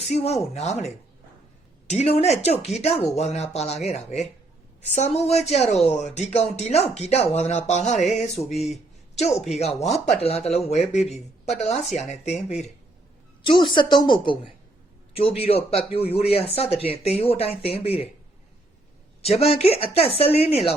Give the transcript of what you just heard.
စီးဝါးကိုနားမလည်ဘူး။ဒီလိုနဲ့ကျုပ်ဂီတကိုဝါသနာပါလာခဲ့တာပဲ။စာမေးပွဲကျတော့ဒီကောင်ဒီလောက်ဂီတဝါသနာပါလာတယ်ဆိုပြီးကျုပ်အဖေကဝါးပတ္တလားတစ်လုံးဝယ်ပေးပြီးပတ္တလားဆရာနဲ့သင်ပေးတယ်ကြိုး13ပုတ်ကုန်တယ်ကြိုးပြီးတော့ပတ်ပြိုးယိုးဒယားစသဖြင့်သင်ရိုးအတိုင်းသင်ပေးတယ်ဂျပန်ခေတ်အသက်14နှစ်လောက်။